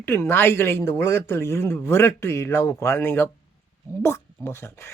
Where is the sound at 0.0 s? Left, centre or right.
Left.